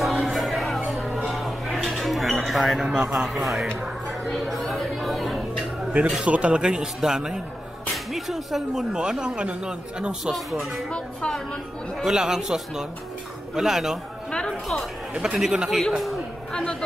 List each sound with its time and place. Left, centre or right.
0.0 s a sound: centre
3.0 s speech: centre
6.2 s speech: right
6.6 s speech: centre
8.9 s speech: centre
10.2 s speech: centre
12.0 s speech: centre
15.3 s speech: centre